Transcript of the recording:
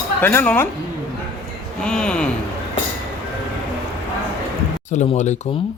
তাই না নোমান? আসসালামু আলাইকুম।